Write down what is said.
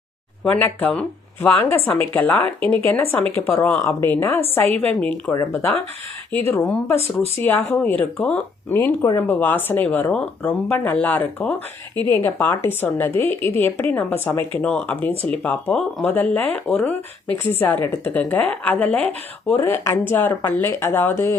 வணக்கம், வாங்க சமைக்கலாம். இன்றைக்கி என்ன சமைக்க போகிறோம் அப்படின்னா சைவ மீன் குழம்பு தான். இது ரொம்ப ருசியாகவும் இருக்கும், மீன் குழம்பு வாசனை வரும், ரொம்ப நல்லாயிருக்கும். இது எங்கள் பாட்டி சொன்னது. இது எப்படி நம்ம சமைக்கணும் அப்படின்னு சொல்லி பார்ப்போம். முதல்ல ஒரு மிக்சி ஜார் எடுத்துக்கோங்க. அதில் ஒரு 5-6 பல்லு, அதாவது